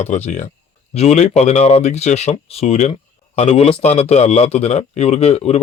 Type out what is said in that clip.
യാത്ര ചെയ്യാൻ. ജൂലൈ 16-ാം തീയതിക്ക് ശേഷം സൂര്യൻ അനുകൂല സ്ഥാനത്ത് അല്ലാത്തതിനാൽ ഇവർക്ക് ഒരു